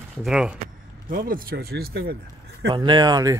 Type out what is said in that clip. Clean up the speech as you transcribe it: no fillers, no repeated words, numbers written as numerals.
Zdravo. Dobro ti, čovječe, niste valjda. Pa ne, ali.